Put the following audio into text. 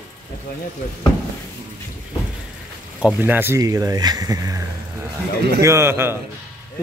Kombinasi gitu ya.